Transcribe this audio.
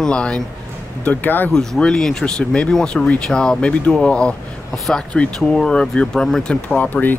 Online, the guy who's really interested, maybe wants to reach out, maybe do a factory tour of your Bremerton property.